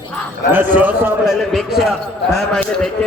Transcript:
శివస్వాములు వెళ్ళి భిక్ష టైం అయితే. దయచేసి.